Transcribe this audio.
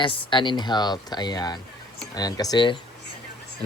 And in health. Ayan. Ayan kasi.